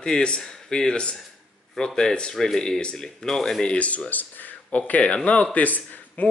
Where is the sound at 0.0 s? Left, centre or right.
Left.